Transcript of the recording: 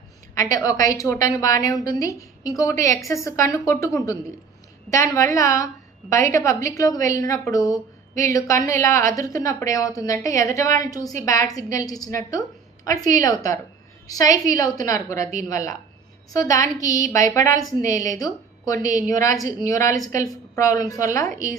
అంటే ఒక ఐ చూడటానికి బాగానే ఉంటుంది, ఇంకొకటి ఎక్సెస్ కన్ను కొట్టుకుంటుంది. దానివల్ల బయట పబ్లిక్లోకి వెళ్ళినప్పుడు వీళ్ళు కన్ను ఇలా అదురుతున్నప్పుడు ఏమవుతుందంటే ఎదుటి వాళ్ళని చూసి బ్యాడ్ సిగ్నల్స్ ఇచ్చినట్టు వాళ్ళు ఫీల్ అవుతారు, షై ఫీల్ అవుతున్నారు కూడా దీనివల్ల. సో దానికి భయపడాల్సిందే లేదు. కొన్ని న్యూరాలజికల్ ప్రాబ్లమ్స్ వల్ల ఈ